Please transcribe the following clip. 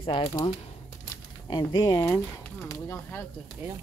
Size one. And then we don't have to.